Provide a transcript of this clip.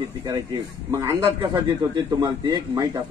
शेती करायची. मग अंदाज कसा देत होते तुम्हाला ते एक माहीत.